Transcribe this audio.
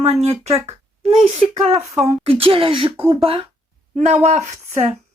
Manieczek. No i sikalafon. Gdzie leży Kuba? Na ławce.